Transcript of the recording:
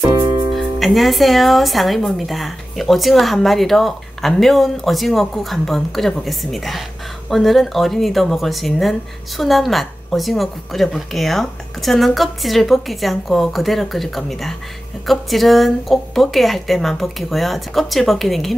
안녕하세요, 상어이모입니다. 오징어 한 마리로 안 매운 오징어국 한번 끓여보겠습니다. 오늘은 어린이도 먹을 수 있는 순한 맛 오징어국 끓여볼게요. 저는 껍질을 벗기지 않고 그대로 끓일 겁니다. 껍질은 꼭 벗겨야 할 때만 벗기고요. 껍질 벗기는 게